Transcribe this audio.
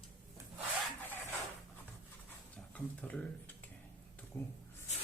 자, 컴퓨터를 이렇게 두고.